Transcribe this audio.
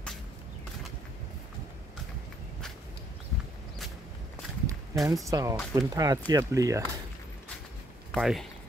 แขนศอกเป็นท่าเทียบเรือ ไป